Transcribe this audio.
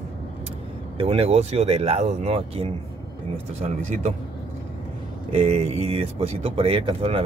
De un negocio de helados, ¿no? Aquí en nuestro San Luisito. Y despuesito por ahí alcanzaron a